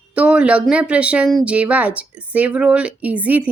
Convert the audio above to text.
તો લગ્ન પ્રસંગ જેવા જ સેવરોલ ઇઝીથી.